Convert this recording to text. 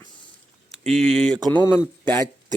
І економимо 5.